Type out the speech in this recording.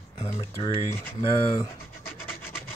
Number 3, no.